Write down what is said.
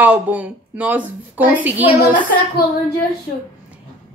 Álbum. Nós conseguimos. A gente foi lá na Cracolândia e achou.